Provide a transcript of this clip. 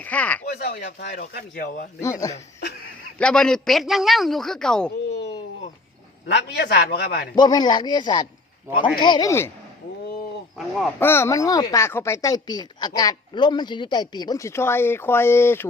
ค่า โอ้ย เศร้าอยากทายดอก คันเขียววะ ได้ยินแล้ว แล้วบัดนี้เป็ดยังยังอยู่คือเก่า โอ้ หลักวิทยาศาสตร์บ่ครับบ้านนี้ บ่แม่นหลักวิทยาศาสตร์ ของแท้เด้นี่ โอ้ มันงอ เออ มันงอปากเข้าไปใต้ปีก อากาศลมมันสิอยู่ใต้ปีก มันสิซอยคอยสู